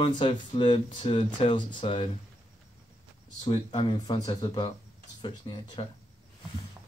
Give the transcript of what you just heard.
Frontside flip to tail side. Switch, I mean frontside flip out. It's first knee I try.